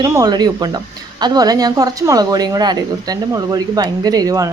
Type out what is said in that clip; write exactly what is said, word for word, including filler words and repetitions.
Already ഉപ്പുണ്ടാവും. അതുപോലെ ഞാൻ കുറച്ച് മുളക് പൊടിയും കൂടെ ആഡ് ചെയ്ത് കൊടുത്തു. എന്റെ മുളക് പൊടിക്ക് ഭയങ്കര എരിവാണ്.